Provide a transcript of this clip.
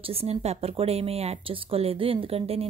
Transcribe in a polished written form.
వచ్చేసి నేను పెప్పర్ కూడా ఏమీ యాడ్ చేసుకోలేదు, ఎందుకంటే నేను